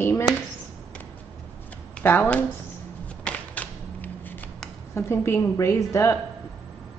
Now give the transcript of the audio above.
Payments, balance, something being raised up.